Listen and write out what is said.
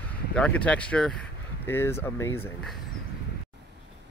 The architecture is amazing.